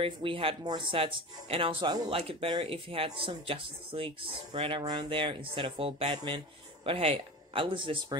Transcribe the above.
If we had more sets, and also I would like it better if he had some Justice League spread around there instead of all Batman. But hey, at least the spring.